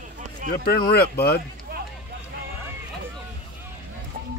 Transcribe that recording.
Get up there and rip, bud.